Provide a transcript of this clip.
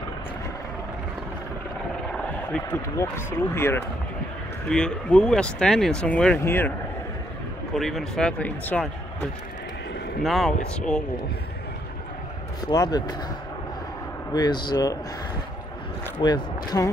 We could walk through here. We were standing somewhere here, or even further inside, but now it's all flooded with